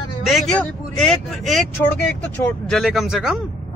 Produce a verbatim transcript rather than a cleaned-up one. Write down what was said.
देखियो एक एक छोड़ के एक तो छोड़ जले कम से कम।